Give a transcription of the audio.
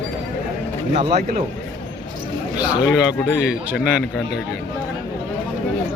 నల్లాకిలో. Sale కాకుండా ఈ చెన్నైని contact చేయండి.